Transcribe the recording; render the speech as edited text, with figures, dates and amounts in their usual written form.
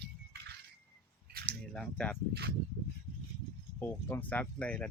นี่หลังจาก ปลูกต้นสักได้ระ